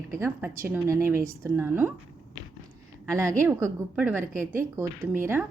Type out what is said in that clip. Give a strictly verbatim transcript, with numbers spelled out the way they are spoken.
డైరెక్ట్గా పచ్చి నూనెనే వేస్తున్నాను. అలాగే ఒక గుప్పడి వరకు అయితే కొత్తిమీర.